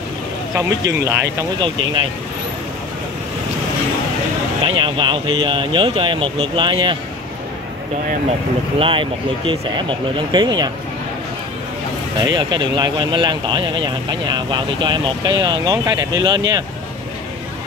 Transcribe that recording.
Không biết dừng lại trong cái câu chuyện này. Cả nhà vào thì nhớ cho em một lượt like nha. Cho em một lượt like, một lượt chia sẻ, một lượt đăng ký cả nhà. Để cái đường like của em nó lan tỏa nha cả nhà. Cả nhà vào thì cho em một cái ngón cái đẹp đi lên nha.